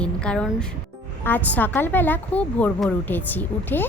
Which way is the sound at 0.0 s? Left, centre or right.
Centre.